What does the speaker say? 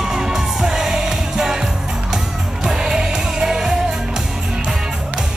Strangers waiting.